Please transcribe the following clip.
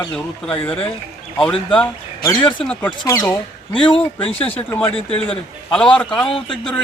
ನಿವೃತ್ತರಾಗಿದ್ದಾರೆ, ಅವರಿಂದ ಅರಿಯರ್ಸನ್ನು ಕಟ್ಸ್ಕೊಂಡು ನೀವು pension settle ಮಾಡಿ ಅಂತ ಹೇಳಿದ್ದಾರೆ. ಹಲವಾರು ಕಾನೂನು ತಜ್ಞರು.